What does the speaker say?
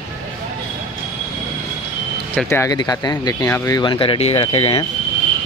चलते हैं आगे दिखाते हैं। देखिए यहाँ पे भी बनकर रेडी रखे गए हैं।